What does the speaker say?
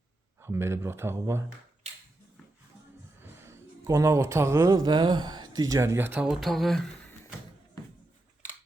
Baxın, belə bir otağı var. Qonaq otağı və digər yataq otağı.